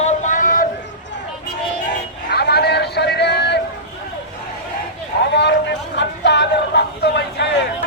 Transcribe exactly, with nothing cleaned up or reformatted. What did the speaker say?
মুসলমান, আমাদের শরীরে ওমর বিন খাত্তাবের রক্ত বইছে।